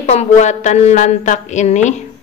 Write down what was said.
Pembuatan lantak ini.